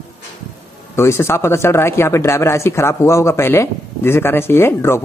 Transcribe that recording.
तो इससे साफ पता चल रहा है कि यहाँ पे ड्राइवर आईसी खराब हुआ होगा पहले, जिसके कारण से ये ड्रॉप।